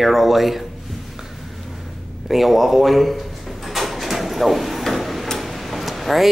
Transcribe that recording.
Barely. Any leveling? Nope. Alright.